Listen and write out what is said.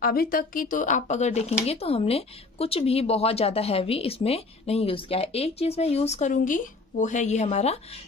अभी तक की तो आप अगर देखेंगे तो हमने कुछ भी बहुत ज़्यादा हैवी इसमें नहीं यूज़ किया है। एक चीज़ मैं यूज़ करूँगी वो है ये हमारा।